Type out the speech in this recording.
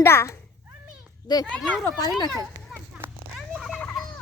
দে পুরো পানি না খাই।